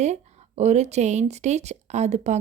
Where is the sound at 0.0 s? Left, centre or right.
Right.